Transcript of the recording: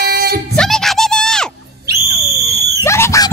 Sumika Didi!